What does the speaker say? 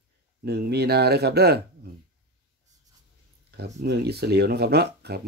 1 มีนาเด้อครับเด้อ ครับ เมืองอิสราเอลเนาะครับเนาะ ครับ